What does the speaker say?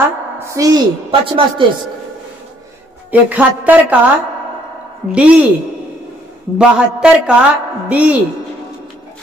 सी पक्ष मस्तिष्क, 71 का डी, 72 का डी।